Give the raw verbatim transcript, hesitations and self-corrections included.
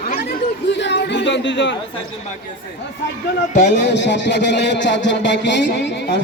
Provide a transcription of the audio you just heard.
দুজন দুজন। তাহলে শাপলা দলে চারজন বাকি আর।